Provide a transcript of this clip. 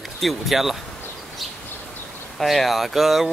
第五天了。哎呀，搁屋。